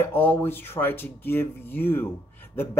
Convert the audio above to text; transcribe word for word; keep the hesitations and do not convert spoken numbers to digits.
Always try to give you the